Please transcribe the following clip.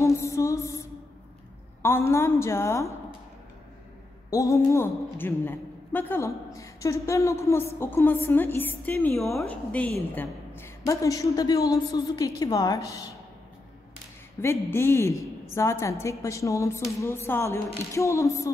Olumsuz, anlamca olumlu cümle. Bakalım. Çocukların okumasını istemiyor değildi. Bakın şurada bir olumsuzluk eki var. Ve değil zaten tek başına olumsuzluğu sağlıyor. İki olumsuz.